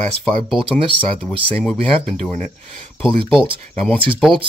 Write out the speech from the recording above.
Last 5 bolts on this side, the same way we have been doing it. Pull these bolts. Now once these bolts